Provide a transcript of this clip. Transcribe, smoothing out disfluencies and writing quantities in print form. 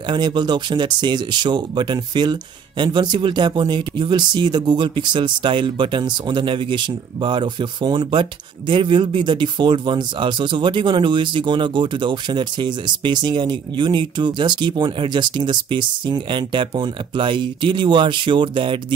Enable the option that says show button fill, and once you will tap on it, you will see the Google Pixel style buttons on the navigation bar of your phone, but there will be the default ones also. So what you're gonna do is you're gonna go to the option that says spacing, and you need to just keep on adjusting the spacing and tap on apply till you are sure that the